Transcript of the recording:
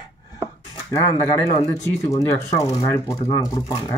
ஏன்னா அந்த கடையில் வந்து சீஸுக்கு வந்து எக்ஸ்ட்ரா ஒரு லாரி போட்டு தான் கொடுப்பாங்க.